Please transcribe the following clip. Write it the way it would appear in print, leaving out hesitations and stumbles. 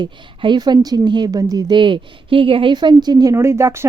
Hyphen ಚಿಹ್ನೆ ಬಂದಿದೆ. ಹೀಗೆ ಹೈಫನ್ ಚಿಹ್ನೆ ನೋಡಿದಾಕ್ಷಣ.